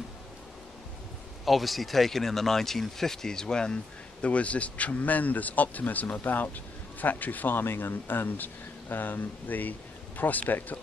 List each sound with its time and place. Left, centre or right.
1.4 s a man's voice: centre; by 10.8 s left